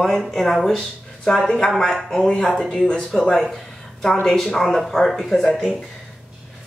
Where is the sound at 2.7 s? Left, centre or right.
Centre.